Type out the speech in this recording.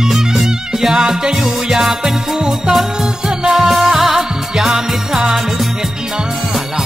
อยากจะอยู่อยากเป็นคู่สนทนา ยามนิทรานึกเห็นหน้าหลับ